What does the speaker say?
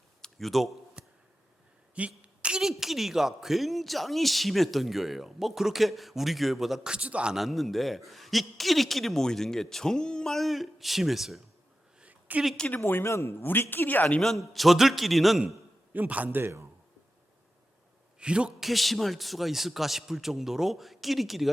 유독 이 끼리끼리가 굉장히 심했던 교회예요. 뭐 그렇게 우리 교회보다 크지도 않았는데 이 끼리끼리 모이는 게 정말 심했어요. 끼리끼리 모이면 우리끼리 아니면 저들끼리는 이건 반대예요. 이렇게 심할 수가 있을까 싶을 정도로 끼리끼리가.